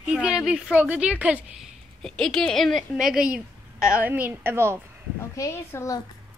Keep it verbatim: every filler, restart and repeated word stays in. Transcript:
He's gonna be Frogadier because it can Mega, uh, I mean, evolve. Okay, so look.